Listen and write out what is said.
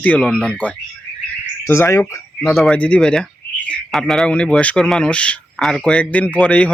দ্বিতীয় লন্ডন কয়। তো যাই হোক দাদা ভাই দিদি ভাইরা, আপনারা উনি বয়স্কর মানুষ, আর কয়েকদিন পরেই।